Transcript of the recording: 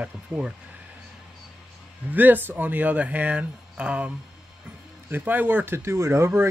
and forth. This, on the other hand, if I were to do it over